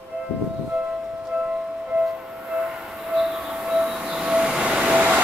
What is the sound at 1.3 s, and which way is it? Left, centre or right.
Music, right.